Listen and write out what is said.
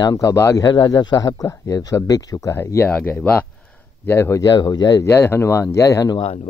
आम का बाग है राजा साहब का, ये सब बिक चुका है। ये आ गए, वाह, जय हो जय हो, जय जय हनुमान, जय हनुमान।